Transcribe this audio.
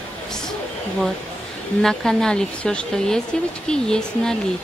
Вот. На канале все, что есть, девочки, есть в наличии.